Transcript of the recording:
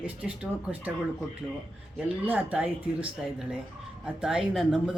ಎಷ್ಟೆಷ್ಟೋ ಕಷ್ಟಗಳು ಕೊಟ್ಟಳು, ಎಲ್ಲ ಆ ತಾಯಿ ತೀರಿಸ್ತಾ ಇದ್ದಾಳೆ. ಆ ತಾಯಿನ ನಂಬಿದ.